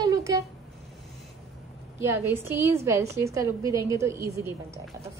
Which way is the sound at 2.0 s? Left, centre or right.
Centre.